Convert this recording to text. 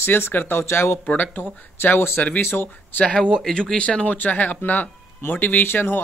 Sales करता हो, चाहे वो प्रोडक्ट हो, चाहे वो सर्विस हो, चाहे वो एजुकेशन हो, चाहे अपना मोटिवेशन हो।